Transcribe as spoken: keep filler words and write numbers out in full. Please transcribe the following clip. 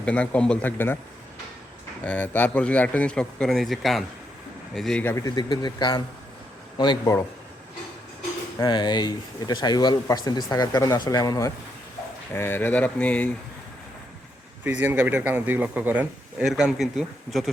না, কম্বল থাকবে না। তারপর যদি আরেকটা জিনিস লক্ষ্য করেন, এই যে কান, এই যে এই গাভীটি দেখবেন যে কান অনেক বড়। হ্যাঁ, এই এটা সাহিওয়াল পার্সেন্টেজ থাকার কারণে আসলে এমন হয়। রেদার আপনি এই ফ্রিজিয়ান গাভীটার কানের দিকে লক্ষ্য করেন, এর কান কিন্তু যথেষ্ট।